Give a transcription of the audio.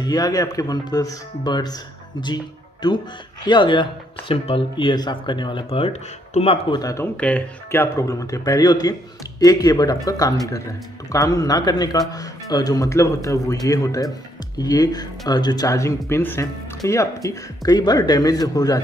ये आ गया आपके OnePlus Buds G2, ये आ गया सिंपल ईयर साफ करने वाला बर्ड। तो मैं आपको बताता हूँ क्या प्रॉब्लम होती है। पहली होती है एक ईयरबड आपका काम नहीं कर रहा है। तो काम ना करने का जो मतलब होता है वो ये होता है, ये जो चार्जिंग पिन्स हैं ये आपकी कई बार डैमेज हो जाती।